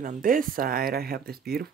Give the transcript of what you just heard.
And on this side, I have this beautiful